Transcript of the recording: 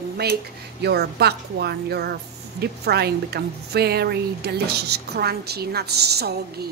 Make your bakwan, your deep frying become very delicious, crunchy, not soggy.